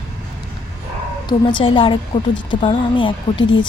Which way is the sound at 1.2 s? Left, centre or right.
Centre.